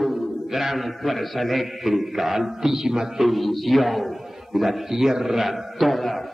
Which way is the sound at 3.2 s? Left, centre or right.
Centre.